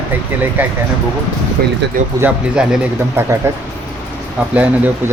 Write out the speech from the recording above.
काय केलंय, काय काय नाही बघू. पहिली तर देवपूजा आपली झालेली एकदम टकाटक. आपल्या आईनं देवपूजा.